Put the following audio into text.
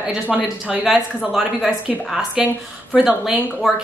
I just wanted to tell you guys because a lot of you guys keep asking for the link or